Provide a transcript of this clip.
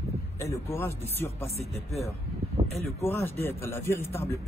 Aie le courage de surpasser tes peurs. Aie le courage d'être la véritable.